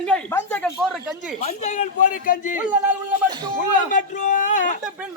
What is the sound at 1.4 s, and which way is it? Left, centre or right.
Speech, left.